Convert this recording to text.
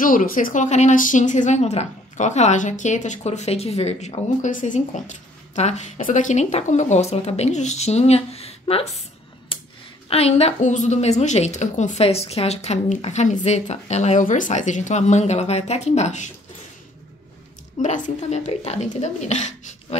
Juro, vocês colocarem na Shein, vocês vão encontrar. Coloca lá, jaqueta de couro fake verde. Alguma coisa vocês encontram, tá? Essa daqui nem tá como eu gosto, ela tá bem justinha, mas ainda uso do mesmo jeito. Eu confesso que a camiseta, ela é oversized, então a manga, ela vai até aqui embaixo. O bracinho tá meio apertado, entendeu, menina?